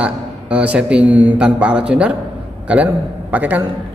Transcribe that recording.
Setting tanpa alat tuner, kalian pakaikan.